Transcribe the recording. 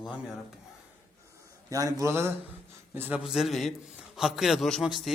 Allah'ım yarabbim. Yani buralarda mesela bu zelveyi hakkıyla dolaşmak isteyen.